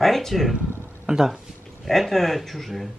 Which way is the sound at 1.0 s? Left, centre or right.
Centre.